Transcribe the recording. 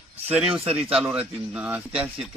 सरीव सरी चालू राहतील त्या शेतकऱ्या.